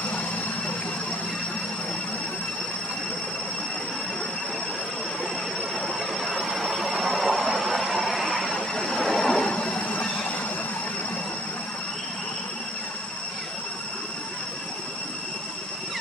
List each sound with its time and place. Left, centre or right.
6.2 s vehicle: centre
8.5 s vehicle: centre
9.5 s train: left
9.8 s train: left